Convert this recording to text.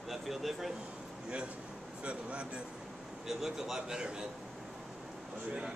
That feel different? Yeah, felt a lot different. It looked a lot better, man. I'll show you.